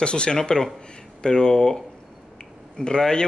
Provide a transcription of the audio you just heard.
Está sucia, ¿no? Pero raya.